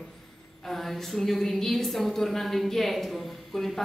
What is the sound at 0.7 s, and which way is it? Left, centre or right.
A woman's voice, centre.